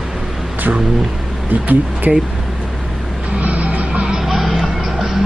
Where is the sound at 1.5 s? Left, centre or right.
Right.